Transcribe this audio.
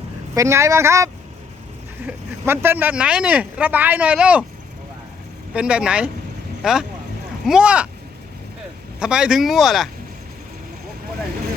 เป็นไงบ้างครับ มันเป็นแบบไหนนี่ ระบายหน่อยเร็ว เป็นแบบไหน ฮะ มั่ว ทำไมถึงมั่วล่ะ?